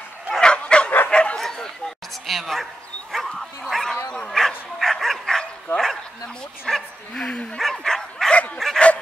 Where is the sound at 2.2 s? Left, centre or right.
Centre.